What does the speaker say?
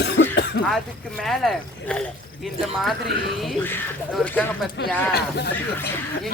அதுக்கு மேல இந்த மாதிரி இதோ இருக்காங்க பாத்தியா?